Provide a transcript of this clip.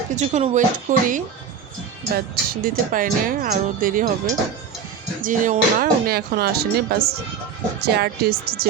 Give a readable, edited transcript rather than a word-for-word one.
কিছুক্ষণ ওয়েট করি, বাট দিতে পারিনি, আরও দেরি হবে। যিনি ওনার উনি এখনও আসেনি, বাস যে আর্টিস্ট যে।